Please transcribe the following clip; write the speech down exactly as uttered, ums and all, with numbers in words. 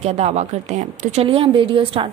क्या दावा करते हैं। तो चलिए हम वीडियो स्टार्ट।